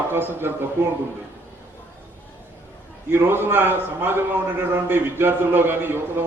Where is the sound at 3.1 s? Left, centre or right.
Right.